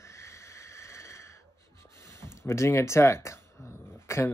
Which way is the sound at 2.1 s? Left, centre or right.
Left.